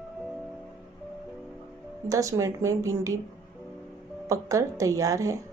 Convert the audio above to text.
10 minute में भिंडी पककर तैयार है।